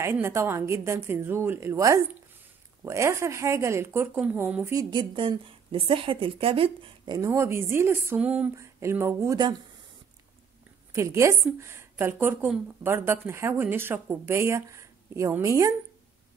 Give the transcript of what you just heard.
بيساعدنا طبعا جدا في نزول الوزن. واخر حاجة للكركم، هو مفيد جدا لصحة الكبد لأن هو بيزيل السموم الموجودة في الجسم. فالكركم برضك نحاول نشرب كوباية يوميا.